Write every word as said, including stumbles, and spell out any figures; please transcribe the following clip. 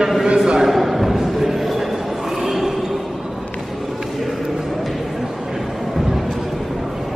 Höhe sein.